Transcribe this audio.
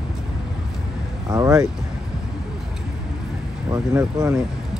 All right, walking up on it.